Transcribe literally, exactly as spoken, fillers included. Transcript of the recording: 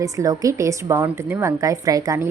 లోకి టేస్ట్ బాగుంటుంది వంకాయ ఫ్రై కానీ.